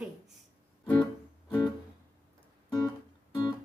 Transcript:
Três.